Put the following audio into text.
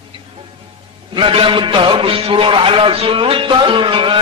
مدام الظهر بالسرور على سلطان.